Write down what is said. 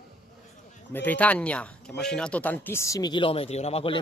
Come Petagna, che ha macinato tantissimi chilometri, ora va con le